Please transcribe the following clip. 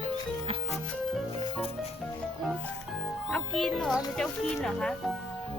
เอากินเหรอหนูจะเอากินเหรอคะ?